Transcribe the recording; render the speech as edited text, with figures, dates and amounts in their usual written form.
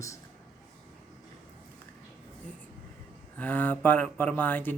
Para maintindihan.